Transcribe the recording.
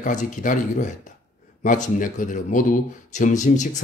까지 기다리기로 했다. 마침내 그들은 모두 점심 식사.